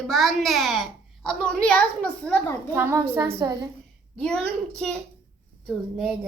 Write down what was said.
Anne. Abla onu yazmasına bak. Tamam, sen söyle. Diyorum ki dur, neydi?